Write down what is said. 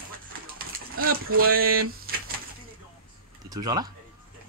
Hop, ouais. T'es toujours là?